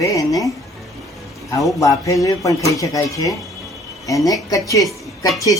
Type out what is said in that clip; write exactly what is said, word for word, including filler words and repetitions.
એને આવું બાફેલું પણ ખાઈ શકાય છે. એને કચ્છી કચ્છી.